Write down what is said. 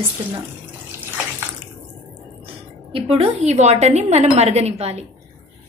ఇప్పుడు ఈ వాటర్ని మనం మరగనివ్వాలి.